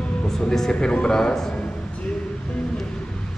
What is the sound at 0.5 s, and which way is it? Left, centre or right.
Speech, centre.